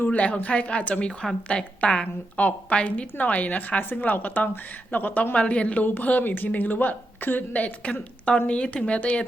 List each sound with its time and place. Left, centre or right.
0.0 s a woman's voice: left